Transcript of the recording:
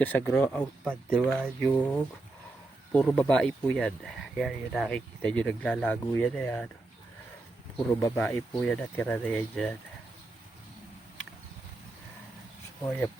Sa grow out pad, diba? Yung puro babae po yan. Ayan, yung nakikita nyo naglalago yan. Ayan. Puro babae po yan natira na yan dyan. So, ayan.